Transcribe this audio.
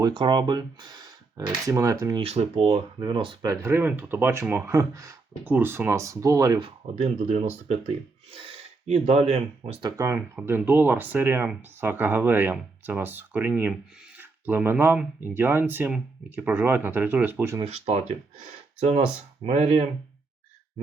Корабль. Ці монети мені йшли по 95 гривень, тобто бачимо, курс у нас доларів 1 до 95. І далі ось така 1 долар серія Сакагавея. Це у нас корінні племена, індіанці, які проживають на території Сполучених Штатів. Це у нас Мері.